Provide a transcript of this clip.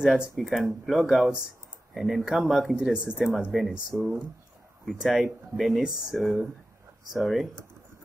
That we can log out and then come back into the system as Bernice. So you type Bernice, so sorry.